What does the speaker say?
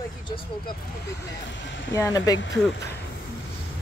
Like he just woke up from a big nap. Yeah, and a big poop.